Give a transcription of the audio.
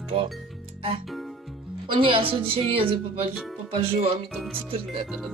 Fuck. O nie, ja sobie dzisiaj język poparzyłam i tą cytrynę teraz.